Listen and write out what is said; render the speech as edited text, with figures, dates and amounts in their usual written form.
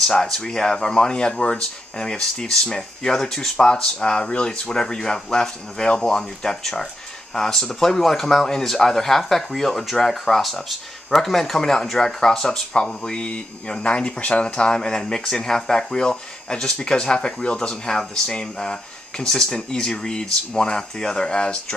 Side. So we have Armanti Edwards, and then we have Steve Smith. Your other two spots, really it's whatever you have left and available on your depth chart. So the play we want to come out in is either halfback wheel or drag crossups. I recommend coming out and drag crossups probably 90% of the time, and then mix in halfback wheel, just because halfback wheel doesn't have the same consistent easy reads one after the other as